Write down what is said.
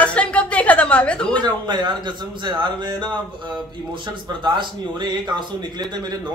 Last time कब देखा था माविया तुमने? रोज आऊंगा यार कसम से यार, मैं ना इमोशंस बर्दाश्त नहीं हो रहे, एक आंसू निकले थे मेरे।